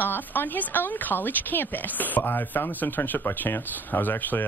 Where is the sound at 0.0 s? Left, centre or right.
Left.